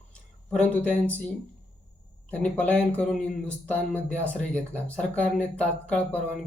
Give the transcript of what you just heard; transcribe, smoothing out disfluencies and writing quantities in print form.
परंतु त्यांनी पलायन करून हिंदुस्थानमध्ये आश्रय घेतला. सरकारने तात्काळ परवानगी.